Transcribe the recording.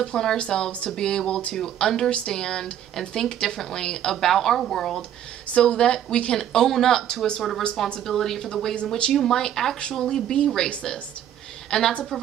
Discipline ourselves to be able to understand and think differently about our world so that we can own up to a sort of responsibility for the ways in which you might actually be racist. And that's a